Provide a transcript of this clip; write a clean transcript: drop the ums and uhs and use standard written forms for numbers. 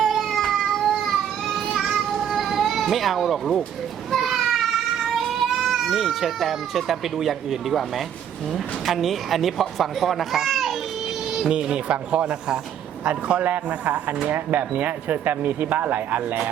ไม่เอาหรอกลูก นี่เชอแตมเชอแตมไปดูอย่างอื่นดีกว่าไหม อันนี้เพราะฟังพ่อนะคะ นี่นี่ฟังพ่อนะคะ อันข้อแรกนะคะ อันเนี้ยแบบเนี้ยเชอแตมมีที่บ้านหลายอันแล้ว